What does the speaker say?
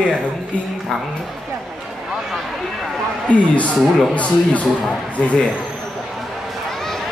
恒英堂艺术龙狮艺术团，谢谢。